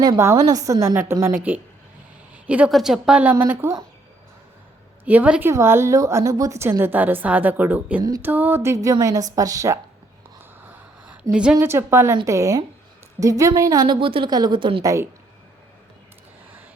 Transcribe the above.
అనే భావన వస్తుంది అన్నట్టు మనకి. ఇది ఒకరు చెప్పాలా మనకు? ఎవరికి వాళ్ళు అనుభూతి చెందుతారు సాధకుడు. ఎంతో దివ్యమైన స్పర్శ. నిజంగా చెప్పాలంటే దివ్యమైన అనుభూతులు కలుగుతుంటాయి.